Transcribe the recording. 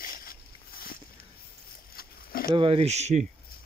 Товарищи.